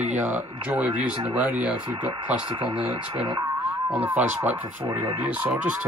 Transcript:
The joy of using the radio if you've got plastic on there. It's been on the faceplate for 40 odd years. So I'll just